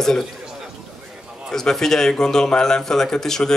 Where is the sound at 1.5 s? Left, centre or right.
Centre.